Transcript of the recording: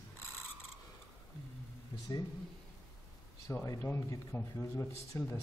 You see? So I don't get confused, but still the